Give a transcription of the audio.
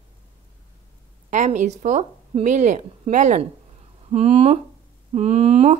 M is for melon. M, M.